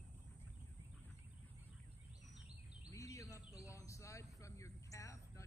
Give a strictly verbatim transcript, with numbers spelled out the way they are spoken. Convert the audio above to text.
Medium up the long side from your calf, not